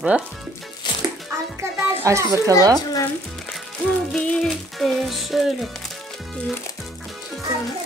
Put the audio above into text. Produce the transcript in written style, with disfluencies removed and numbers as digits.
Arkadaşlar Aç bakalım. Açalım. Bu bir şöyle bir.